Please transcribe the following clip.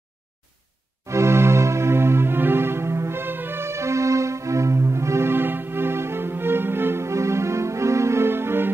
(no speech)